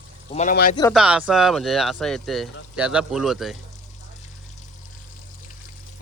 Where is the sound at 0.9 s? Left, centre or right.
Centre.